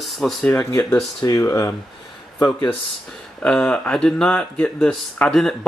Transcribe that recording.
Let's see if I can get this to focus. I did not get this, I didn't